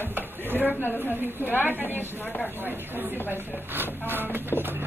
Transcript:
Героев надо смотреть. Да, конечно, а как же. Спасибо большое.